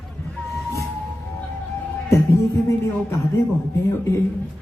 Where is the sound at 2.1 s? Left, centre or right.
Left.